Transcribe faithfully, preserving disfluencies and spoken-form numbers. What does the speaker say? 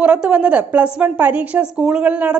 പുറത്തുവന്നത് plus one പരീക്ഷ സ്കൂളുകളിൽ.